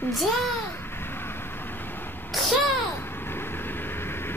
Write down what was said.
J. K.